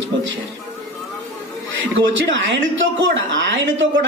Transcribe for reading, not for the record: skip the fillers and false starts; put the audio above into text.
ఇక వచ్చిన ఆయనతో కూడా.